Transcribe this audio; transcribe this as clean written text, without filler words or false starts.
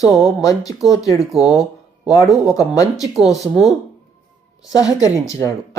So మంచికో చెడుకో వాడు ఒక మంచి కోసము సహకరించినాడు.